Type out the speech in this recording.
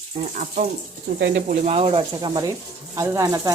അപ്പം ചുട്ടതിന്റെ പുളിമാവ് കൂടെ വച്ചേക്കാൻ പറയും. അത് തന്നെ.